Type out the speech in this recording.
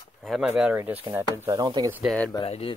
I had my battery disconnected, so I don't think it's dead, but I did